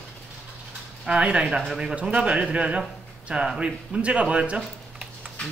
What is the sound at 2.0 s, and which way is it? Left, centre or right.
A man's voice, right.